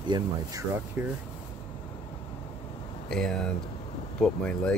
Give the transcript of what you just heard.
In my truck here and put my leg.